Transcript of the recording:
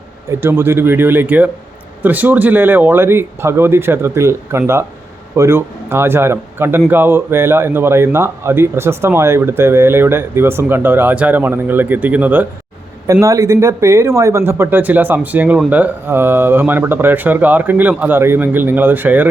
ഏറ്റവും പുതിയൊരു വീഡിയോയിലേക്ക്. തൃശ്ശൂർ ജില്ലയിലെ ഒളരി ഭഗവതി ക്ഷേത്രത്തിൽ കണ്ട ഒരു ആചാരം, കണ്ടൻകാവ് വേല എന്ന് പറയുന്ന അതിപ്രശസ്തമായ ഇവിടുത്തെ വേലയുടെ ദിവസം കണ്ട ഒരു ആചാരമാണ് നിങ്ങളിലേക്ക് എത്തിക്കുന്നത്. എന്നാൽ ഇതിന്റെ പേരുമായി ബന്ധപ്പെട്ട് ചില സംശയങ്ങളുണ്ട്. ബഹുമാനപ്പെട്ട പ്രേക്ഷകർക്ക് ആർക്കെങ്കിലും അതറിയുമെങ്കിൽ നിങ്ങളത് ഷെയർ